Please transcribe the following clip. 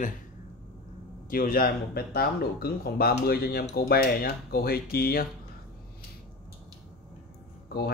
Chiều dài 1m8, độ cứng khoảng 30 cho anh em câu bè nhá, câu hê chi nhá. Câu.